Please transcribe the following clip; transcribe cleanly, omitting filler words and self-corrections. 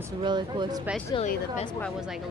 It's really cool, especially the best part was like